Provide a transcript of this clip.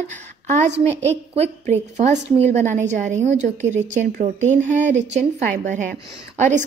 आज मैं एक क्विक ब्रेकफास्ट मील बनाने जा रही हूँ जो कि rich in protein है, rich in fibre है और इस।